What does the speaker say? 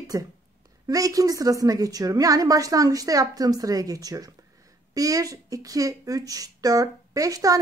Bitti. Ve ikinci sırasına geçiyorum. Yani başlangıçta yaptığım sıraya geçiyorum. 1, 2, 3, 4, 5 tane.